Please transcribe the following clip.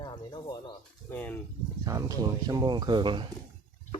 น้ำนี่เนาะพ่อเนาะ แม่น สามเข่งชั่วโมงครึ่ง